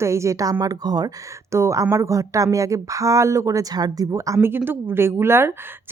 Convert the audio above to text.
তো এই যে এটা আমার ঘর, তো আমার ঘরটা আমি আগে ভালো করে ঝাড় দিব। আমি কিন্তু রেগুলার।